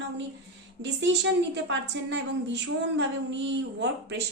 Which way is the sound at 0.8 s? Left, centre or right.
Right.